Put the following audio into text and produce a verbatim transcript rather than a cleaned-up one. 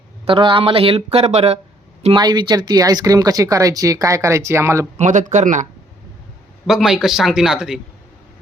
तर आम्हाला हेल्प कर बरं. ती माई विचारती आईस्क्रीम कशी करायची, काय करायची, आम्हाला मदत कर ना. बघ माई कशी सांगते ना आता ती.